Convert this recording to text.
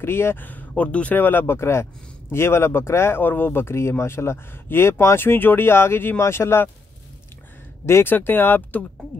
बकरी है और दूसरे वाला बकरा है, ये वाला बकरा है और वो बकरी है माशाल्लाह। ये पांचवी जोड़ी आ गई जी माशाल्लाह, देख सकते हैं आप। तो।